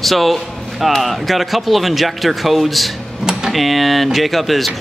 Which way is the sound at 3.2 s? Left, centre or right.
Centre.